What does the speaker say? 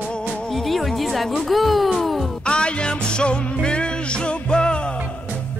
Lili Oldies à gogo. I am so miserable.